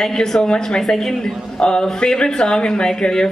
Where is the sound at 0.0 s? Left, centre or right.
Centre.